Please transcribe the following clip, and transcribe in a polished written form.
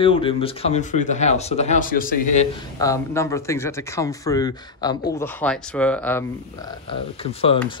Building was coming through the house. So the house you'll see here, a number of things had to come through. All the heights were confirmed.